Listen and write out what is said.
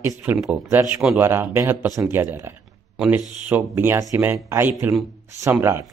इस फिल्म को दर्शकों द्वारा बेहद पसंद किया जा रहा है। 1982 में आई फिल्म सम्राट।